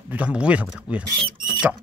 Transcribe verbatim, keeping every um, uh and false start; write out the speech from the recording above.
한번 위에서 보자. 위에서. 쫙.